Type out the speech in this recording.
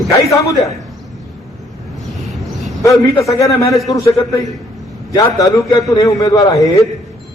काही सांगू द्या, तर मी तर सगळ्यांना मॅनेज करू शकत नाही. ज्या तालुक्यातून हे उमेदवार आहेत.